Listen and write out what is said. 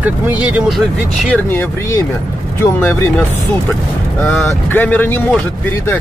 Как мы едем уже в вечернее время, темное время суток, камера не может передать.